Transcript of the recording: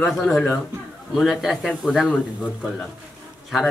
নির্বাচন হলো, মনে হচ্ছে আজকে আমি প্রধানমন্ত্রী ভোট করলাম। সারা।